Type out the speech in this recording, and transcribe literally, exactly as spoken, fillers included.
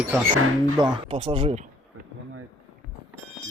Да, пасажир.